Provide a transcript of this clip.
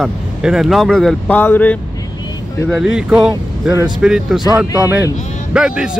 En el nombre del Padre, y del Hijo, y del Espíritu Santo. Amén. Bendiciones.